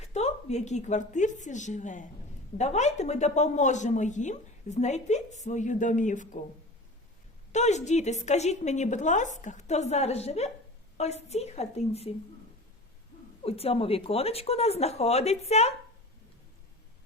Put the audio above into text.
Хто в якій квартирці живе. Давайте ми допоможемо їм знайти свою домівку. Тож, діти, скажіть мені, будь ласка, хто зараз живе ось в цій хатинці? У цьому віконечку у нас знаходиться.